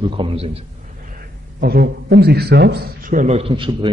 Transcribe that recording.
Gekommen sind. Also um sich selbst zur Erleuchtung zu bringen.